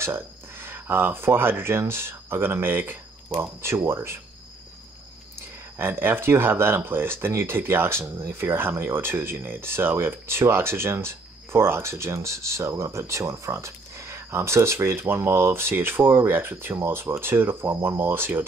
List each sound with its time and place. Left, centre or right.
0.0 s speech: right
5.8 s speech: right